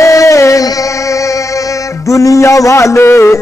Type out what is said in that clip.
दुनिया वाले।